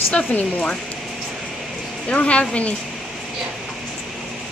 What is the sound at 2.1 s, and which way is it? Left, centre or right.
Speech, left.